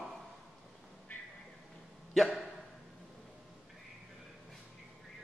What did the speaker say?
Yep.